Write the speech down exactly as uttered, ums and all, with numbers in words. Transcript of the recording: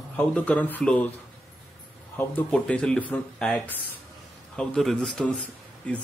How the current flows, how the potential difference acts, how the resistance is.